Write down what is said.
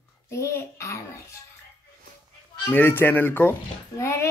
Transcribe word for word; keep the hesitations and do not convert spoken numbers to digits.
मेरे चैनल को। मेरे।